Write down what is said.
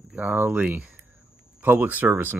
Golly. Public service.